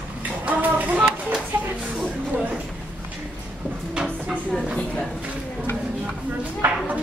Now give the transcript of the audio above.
This is a pika.